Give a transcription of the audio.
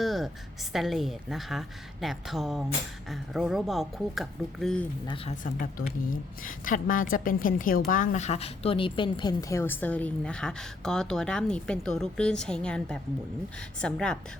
สแตนเลสนะคะแหนบทอง rollerball คู่กับลูกลื่นนะคะสำหรับตัวนี้ ถัดมาจะเป็น Pentel บ้างนะคะ ตัวนี้เป็น Pentel Sterling นะคะ ก็ตัวด้ามนี้เป็นตัวลูกลื่นใช้งานแบบหมุนสำหรับ